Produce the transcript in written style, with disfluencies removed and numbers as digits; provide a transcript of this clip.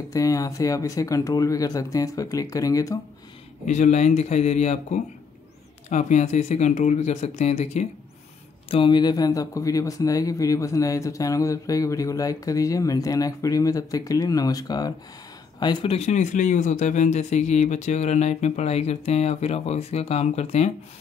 सकते हैं। यहाँ से आप इसे कंट्रोल भी कर सकते हैं। इस पर क्लिक करेंगे तो ये जो लाइन दिखाई दे रही है आपको, आप यहाँ से इसे कंट्रोल भी कर सकते हैं। देखिए, तो उम्मीद है फ्रेंड्स आपको वीडियो पसंद आएगी। वीडियो पसंद आए तो चैनल को सब्सक्राइब, वीडियो को लाइक कर दीजिए। मिलते हैं नेक्स्ट वीडियो में, तब तक के लिए नमस्कार। आइस प्रोटेक्शन इसलिए यूज़ होता है फ्रेंड्स, जैसे कि बच्चे वगैरह नाइट में पढ़ाई करते हैं या फिर आप ऑफिस का काम करते हैं।